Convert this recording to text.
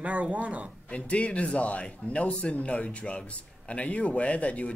Marijuana. Indeed it is I, Nelson No Drugs. And are you aware that you were